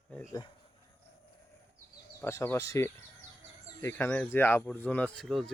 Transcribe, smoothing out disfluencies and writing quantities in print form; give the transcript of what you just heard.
এই যে পাশাপাশি এখানে যে আবর্জনা ছিল, যে।